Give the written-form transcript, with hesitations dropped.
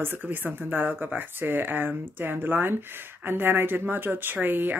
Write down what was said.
It could be something that I'll go back to down the line. And then I did module 3.